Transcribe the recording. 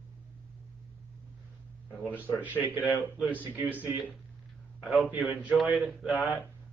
And we'll just sort of shake it out, loosey-goosey. I hope you enjoyed that.